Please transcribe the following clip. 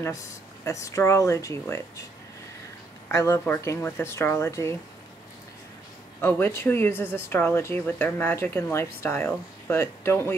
An astrology witch. I love working with astrology. A witch who uses astrology with their magic and lifestyle, but don't we